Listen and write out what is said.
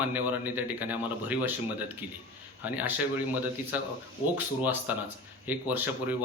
मान्यवरांनी त्या ठिकाणी आम्हाला भरीव अशी मदत केली आणि अशा वेळी मदतीचा ओघ सुरू असतानाच एक वर्षापूर्वी.